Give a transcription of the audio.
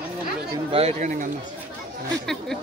ಬಾಯಿ ಇಟ್ಕೊಂಡು ಹಿಂಗೆ ಅನ್ನ.